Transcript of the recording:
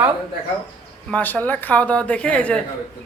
দেখাও। মাশাল্লাহ, খাওয়া দাওয়া দেখে এই যে। দেখাও একটু।